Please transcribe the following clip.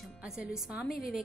అసలు స్వామి వివేకానంద.